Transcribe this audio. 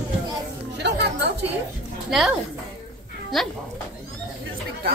She don't have no teeth? No. None. She just be.